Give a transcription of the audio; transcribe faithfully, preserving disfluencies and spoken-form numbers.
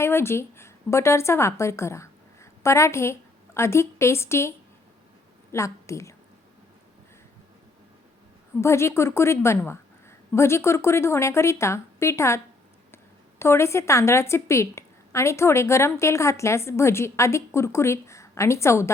ऐवजी बटरचा वापर करा. पराठे अधिक टेस्टी लागतील. भजी कुरकुरीत बनवा. भजी कुरकुरीत होण्याकरिता पिठात थोडेसे तांदळाचे पीठ आणि थोडे गरम तेल घातल्यास भजी अधिक कुरकुरीत आणि चवदार.